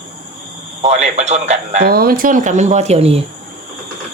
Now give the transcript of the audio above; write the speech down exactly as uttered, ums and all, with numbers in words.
เพราะว่าเลขมันชนกันนะ อ๋อมันชนกันมันบ่เที่ยวนี้